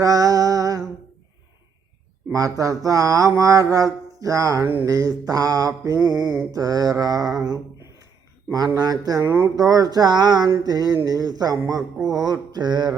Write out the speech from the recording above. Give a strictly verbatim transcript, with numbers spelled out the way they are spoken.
మత సామరస్యాన్ని స్థాపించరా, మనకెంతో శాంతిని సమకూర్చెరా.